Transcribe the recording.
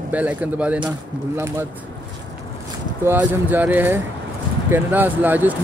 Bell icon दबा देना भूलना मत। तो आज हम जा रहे हैं कनाडा's लार्जेस्ट।